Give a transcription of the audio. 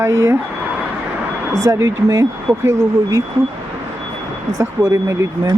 За людьми похилого віку, за хворими людьми.